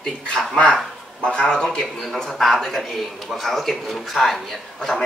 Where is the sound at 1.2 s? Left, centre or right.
Centre.